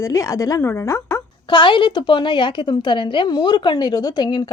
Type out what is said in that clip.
ಅದೆಲ್ಲ ನೋಡೋಣ. ಕಾಯಲ್ಲಿ ತುಪ್ಪವನ್ನು ಯಾಕೆ ತುಂಬ್ತಾರೆ ಅಂದರೆ, ಮೂರು ಕಣ್ಣು ಇರೋದು ತೆಂಗಿನಕಾಯಿ.